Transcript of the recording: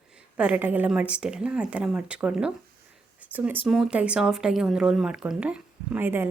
ಪರೋಟಾಗೆಲ್ಲ ಮಡ್ಚ್ತೀರಲ್ಲ, ಆ ಥರ ಮಡ್ಚ್ಕೊಂಡು ಸುಮ್ಮನೆ ಸ್ಮೂತಾಗಿ ಸಾಫ್ಟಾಗಿ ಒಂದು ರೋಲ್ ಮಾಡಿಕೊಂಡ್ರೆ ಮೈದಾ ಎಲ್ಲ.